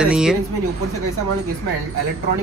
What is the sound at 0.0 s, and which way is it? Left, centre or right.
Speech, centre.